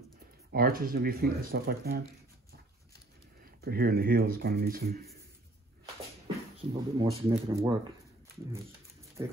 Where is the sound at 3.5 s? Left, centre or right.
Right.